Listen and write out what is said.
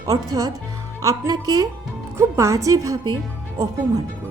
অর্থাৎ আপনাকে খুব বাজেভাবে অপমান করবে।